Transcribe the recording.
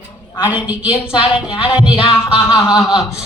ఆడండి గేమ్స్, ఆడండి ఆడండి రా.